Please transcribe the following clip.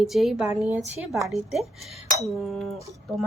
নিজেই বানিয়েছি বাড়িতে। তোমার।